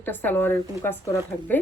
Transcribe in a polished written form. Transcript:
একটা সালোয়ার এরকম কাজ করা থাকবে।